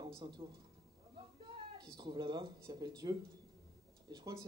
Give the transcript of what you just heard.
45 tours qui se trouve là-bas, qui s'appelle Dieu. Et je crois que c'est